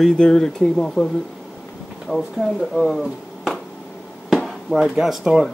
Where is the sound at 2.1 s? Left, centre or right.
Centre.